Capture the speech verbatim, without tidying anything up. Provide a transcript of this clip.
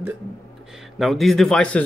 Now these devices